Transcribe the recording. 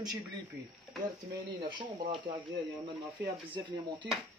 تمشي ب les piles، دارت 80 chambre تاع كدايا منها فيها بزاف les motifs.